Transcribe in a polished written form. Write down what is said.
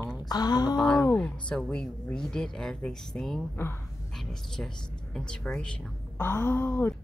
On the bottom. So we read it as they sing, and it's just inspirational. Oh.